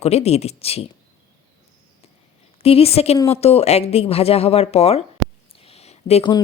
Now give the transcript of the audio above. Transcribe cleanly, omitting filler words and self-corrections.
করে দিয়ে দিচ্ছি। 30 সেকেন্ড মতো একদিক ভাজা হওয়ার পর দেখুন।